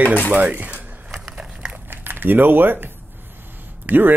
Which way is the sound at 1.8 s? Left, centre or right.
Right.